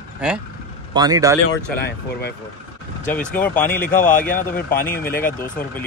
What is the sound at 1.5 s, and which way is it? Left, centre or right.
Speech, left.